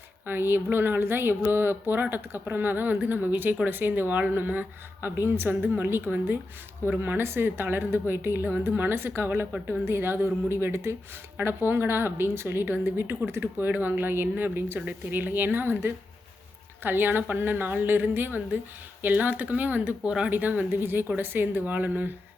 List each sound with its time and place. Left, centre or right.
0.3 s a woman's voice: right